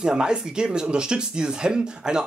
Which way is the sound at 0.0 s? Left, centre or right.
Right.